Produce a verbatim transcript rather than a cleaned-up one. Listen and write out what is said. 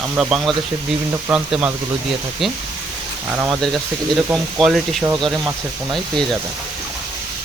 আমরা বাংলাদেশের বিভিন্ন প্রান্তে মাছগুলো দিয়ে থাকি, আর আমাদের কাছ থেকে এরকম কোয়ালিটি সহকারে মাছের পোনাই পেয়ে যাবেন।